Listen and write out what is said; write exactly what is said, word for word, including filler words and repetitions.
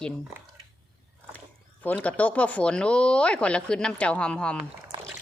กิน ฝนก็ตกเพราะฝนโอ้ยคนละคืนน้ำเจ้าหอมหอม。